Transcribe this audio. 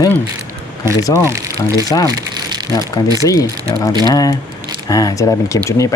1 ครั้งที่ 2 ครั้งที่3นะครับครั้งที่4แล้วครั้งที่5จะได้เป็นเข็มจุดนี้ไป